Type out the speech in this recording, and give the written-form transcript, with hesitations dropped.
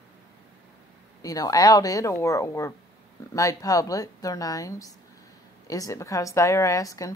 you know, outed or made public, their names? Is it because they are asking